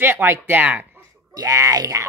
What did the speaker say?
Shit like that. Yeah, you got.